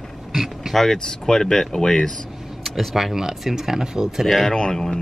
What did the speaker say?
Target's quite a bit a ways. This parking lot seems kind of full today. Yeah, I don't want to go in.